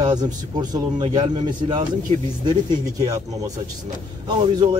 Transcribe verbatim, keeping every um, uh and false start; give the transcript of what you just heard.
Lazım, spor salonuna gelmemesi lazım ki bizleri tehlikeye atmaması açısından. Ama biz olay